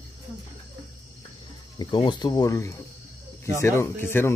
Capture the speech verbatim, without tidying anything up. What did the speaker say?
¿Y cómo estuvo el... Quisieron, quisieron.